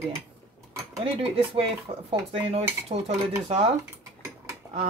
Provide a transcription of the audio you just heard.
When you do it this way, folks, then you know it's totally dissolved.